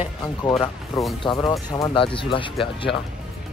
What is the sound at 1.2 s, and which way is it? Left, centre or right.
Speech, centre.